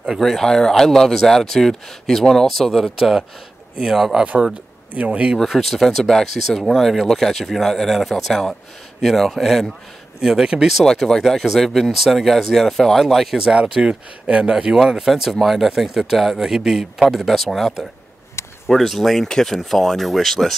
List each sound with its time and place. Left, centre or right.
0.2 s speech: centre
4.2 s speech: centre
5.5 s speech: centre
10.2 s speech: centre
10.9 s speech: centre
13.4 s speech: centre
14.5 s speech: centre
17.3 s speech: centre
18.4 s a sound: left
18.7 s speech: centre